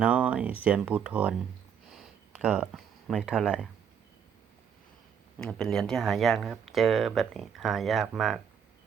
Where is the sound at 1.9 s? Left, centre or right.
Centre.